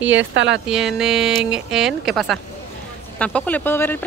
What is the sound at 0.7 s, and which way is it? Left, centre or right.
Speech, centre.